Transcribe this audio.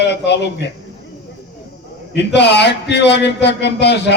ತಾಲೂಕಿಗೆ. ಇಂಥ ಆಕ್ಟಿವ್ ಆಗಿರ್ತಕ್ಕಂಥ.